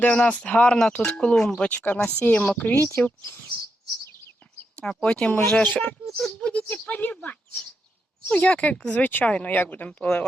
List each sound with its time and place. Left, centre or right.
0.0 s a woman's voice: centre
5.0 s a woman's voice: centre
6.1 s speech: centre
6.5 s speech: centre